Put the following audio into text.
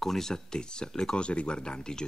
Con esattezza le cose riguardanti Gesù.